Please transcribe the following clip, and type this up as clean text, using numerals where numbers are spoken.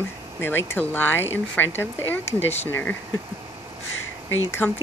They like to lie in front of the air conditioner. Are you comfy?